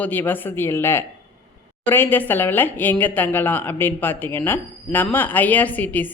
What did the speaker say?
போதிய வசதி இல்லை, குறைந்த செலவில் எங்கே தங்கலாம் அப்படின்னு பார்த்தீங்கன்னா நம்ம IRCTC.